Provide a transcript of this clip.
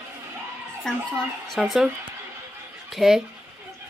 Samsung. Samsung? Okay.